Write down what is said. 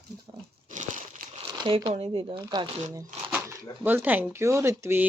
हे कोणी दिलं? काकीने. बोल thank you Ritvi.